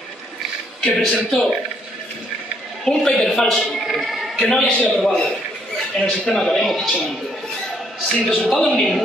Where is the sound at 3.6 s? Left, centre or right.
Centre.